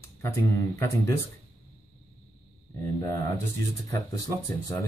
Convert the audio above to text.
cutting disc, and I just use it to cut the slots in. So